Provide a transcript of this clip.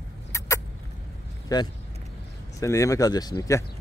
Gel. Seninle yemek alacağız şimdi, gel.